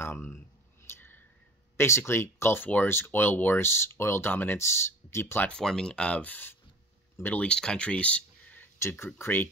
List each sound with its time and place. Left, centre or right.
0.0 s clicking: left
0.8 s a sound: left
1.8 s speech: left
5.5 s speech: centre
6.3 s speech: left
7.4 s speech: centre
8.7 s speech: left